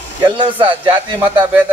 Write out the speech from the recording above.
ಎಲ್ಲರೂ ಸಹ ಜಾತಿ ಮತ ಭೇದ.